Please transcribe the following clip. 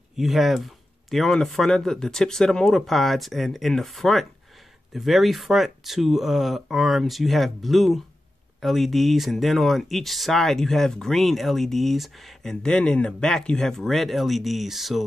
You have, they're on the front of the tips of the MotorPods, and in the front, the very front two arms, you have blue LEDs, and then on each side you have green LEDs, and then in the back you have red LEDs. So